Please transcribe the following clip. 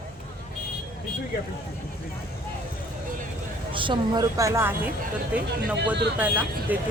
100 रुपयाला आहे, तर ते 90 रुपयाला देतील.